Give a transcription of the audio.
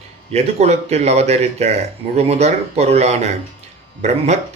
எதுகுலத்தில் அவதரித்த முழுமுதற் பொருளான பிரம்ம.